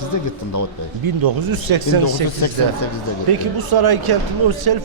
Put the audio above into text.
Gittim Davut Bey. 1988'de. 1988'de gittim. Peki bu saray kentinde o sel